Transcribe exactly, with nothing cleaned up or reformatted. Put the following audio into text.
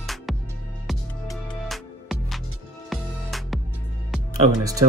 Oh, and it's